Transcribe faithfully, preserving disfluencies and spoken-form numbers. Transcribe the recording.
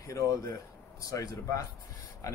Hit all the sides of the bat, and